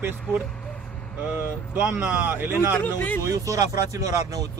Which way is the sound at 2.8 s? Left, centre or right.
Left.